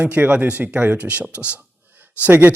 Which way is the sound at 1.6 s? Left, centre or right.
Right.